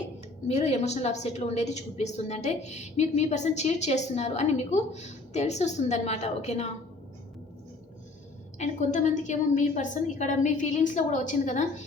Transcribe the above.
మీరు ఎమోషనల్ అప్సెట్లో ఉండేది చూపిస్తుంది. అంటే మీకు మీ పర్సన్ చీట్ చేస్తున్నారు అని మీకు తెలిసి వస్తుంది అనమాట, ఓకేనా? అండ్ కొంతమందికి ఏమో మీ పర్సన్ ఇక్కడ మీ ఫీలింగ్స్లో కూడా వచ్చింది కదా.